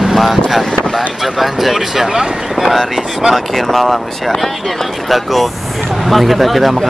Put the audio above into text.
Makan belanja-belanja guys ya. Hari semakin malam guys ya. Kita go. Ini kita makan.